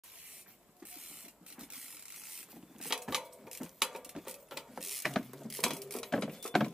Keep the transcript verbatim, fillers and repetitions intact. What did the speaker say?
(no speech)